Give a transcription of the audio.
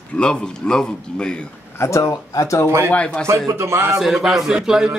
Lovers, man. I told my wife, I said, if I see Play.